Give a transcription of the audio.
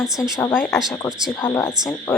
আছেন সবাই? আশা করছি ভালো আছেন।